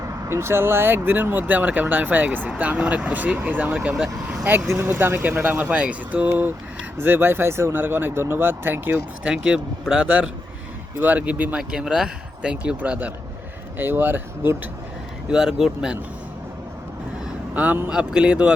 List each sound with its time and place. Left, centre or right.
0.3 s speech: right
2.6 s speech: centre; by 9.0 s right
9.2 s speech: centre
10.9 s speech: right
11.5 s speech: centre
13.7 s speech: right
15.3 s speech: centre
17.5 s speech: right
17.8 s speech: centre